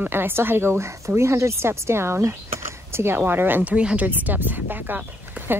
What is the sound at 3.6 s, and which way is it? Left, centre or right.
Speech, right.